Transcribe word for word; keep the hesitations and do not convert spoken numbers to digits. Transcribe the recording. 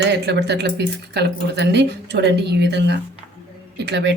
ఎట్లా పడితే అట్లా పిసికి కలపకూడదండి. చూడండి, ఈ విధంగా ఇట్లా.